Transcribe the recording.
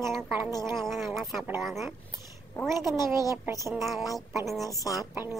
குழந்தைங்களும் எல்லாம் நல்லா சாப்பிடுவாங்க. உங்களுக்கு இந்த வீடியோ பிடிச்சிருந்தா லைக் பண்ணுங்கள், ஷேர் பண்ணுங்கள்.